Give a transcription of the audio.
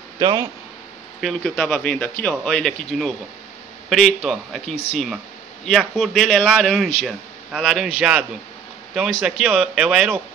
Então, pelo que eu tava vendo aqui, ó, ó ele aqui de novo, ó, preto, ó, aqui em cima. E a cor dele é laranja, alaranjado. Então esse aqui, ó, é o